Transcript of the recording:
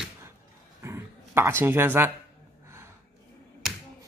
大清轩三。